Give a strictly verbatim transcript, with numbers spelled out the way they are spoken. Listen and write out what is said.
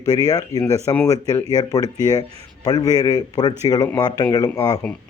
பெரியார் இந்த சமூகத்தில் ஏற்படுத்திய பல்வேறு புரட்சிகளும் மாற்றங்களும் ஆகும்.